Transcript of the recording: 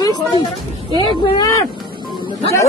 एक मिनट।